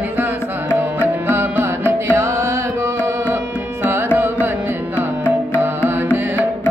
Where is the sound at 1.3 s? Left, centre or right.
Right.